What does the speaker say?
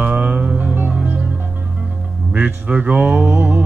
Meets the gold.